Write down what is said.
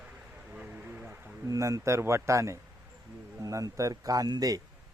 नंतर वाटाणे, नंतर कांदे.